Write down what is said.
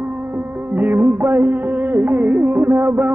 ఇంపైన.